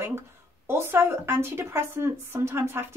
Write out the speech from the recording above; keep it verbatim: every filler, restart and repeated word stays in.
Also, antidepressants sometimes have to